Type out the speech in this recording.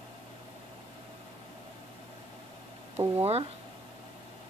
4.